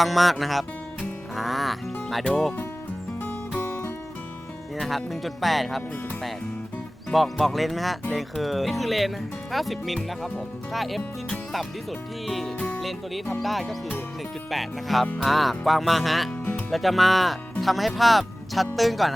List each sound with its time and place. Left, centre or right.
0.0 s speech: centre
3.6 s music: left
4.8 s speech: centre
7.1 s speech: centre
12.5 s speech: left
12.8 s speech: centre